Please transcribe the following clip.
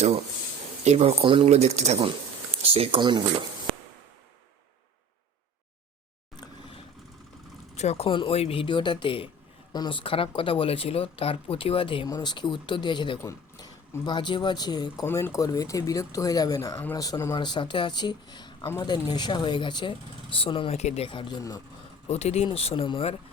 তো এরপর কমেন্টগুলো দেখতে থাকুন, সেই কমেন্টগুলো। যখন ওই ভিডিওটাতে মানুষ খারাপ কথা বলেছিল, তার প্রতিবাদে মানুষ কি উত্তর দিয়েছে দেখুন। বাজে বাজে কমেন্ট করবে, এতে বিরক্ত হয়ে যাবে না। আমরা সোনামার সাথে আছি, আমাদের নেশা হয়ে গেছে সোনামাকে দেখার জন্য। প্রতিদিন সোনামার।